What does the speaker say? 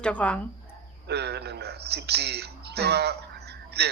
เจ้าของ เออ นั่นน่ะ 14 แต่ว่าเล